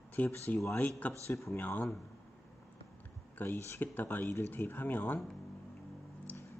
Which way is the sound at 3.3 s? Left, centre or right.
Left.